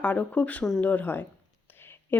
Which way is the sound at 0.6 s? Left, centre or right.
Centre.